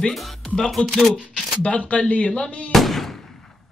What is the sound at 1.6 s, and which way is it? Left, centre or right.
Speech, left.